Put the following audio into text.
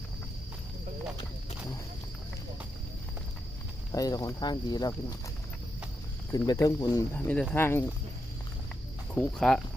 ไปแต่หนทางดีแล้วพี่น้อง ขึ้นไปเทิงพุ่นมีแต่ทางขรุขระ